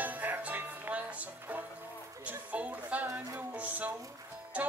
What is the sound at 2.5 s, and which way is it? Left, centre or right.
Music, centre.